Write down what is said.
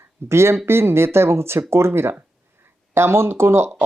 বিএনপির নেতা এবং হচ্ছে কর্মীরা এমন কোনো